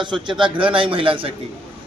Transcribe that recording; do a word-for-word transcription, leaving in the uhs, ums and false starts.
स्वच्छतागृह नाही महिलांसाठी.